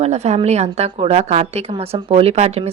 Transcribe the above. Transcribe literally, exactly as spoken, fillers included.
వాళ్ళ ఫ్యామిలీ అంతా కూడా కార్తీక మాసం పోలిపాడ్యమి.